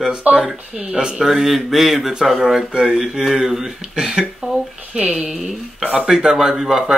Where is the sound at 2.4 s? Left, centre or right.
Centre.